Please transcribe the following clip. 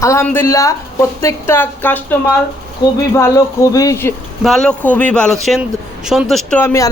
আলহামদুলিল্লাহ, প্রত্যেকটা কাস্টমার খুবই ভালো, খুবই ভালো, খুবই ভালো, সন্তুষ্ট আমি।